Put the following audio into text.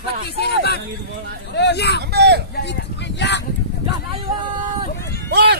Ya, ambil. Ya.